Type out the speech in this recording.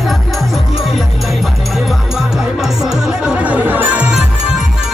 सखी के लाई लाई बारे रे बा, काय मा सरले।